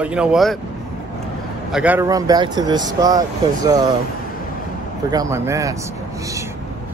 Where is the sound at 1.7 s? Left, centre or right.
Centre.